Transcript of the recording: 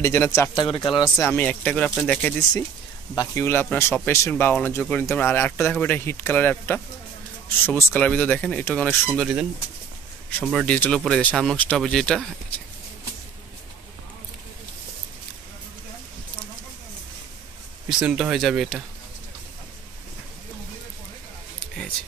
ডিজাইনের চারটা করে কালার আছে, আমি একটা করে আপনার দেখাই দিচ্ছি, বাকিগুলো আপনার শপে এসেন বা অনলাইন যোগ করে নিতে পারেন। আর একটা দেখাবো, এটা হিট কালারের একটা সবুজ কালার ভিতরে দেখেন, এটা অনেক সুন্দর ডিজাইন, সম্পূর্ণ ডিজিটাল উপরে। সামনে অংশটা হবে যেটা, পিছনটা হয়ে যাবে এটা, এই যে।